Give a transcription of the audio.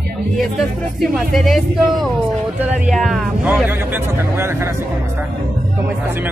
¿Y estás próximo a hacer esto o todavía? No, yo pienso que lo voy a dejar así como está. ¿Cómo está? Así me